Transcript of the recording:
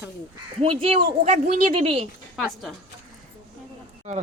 খুঁজে ওকে গুঁজে দিবি। 5টা।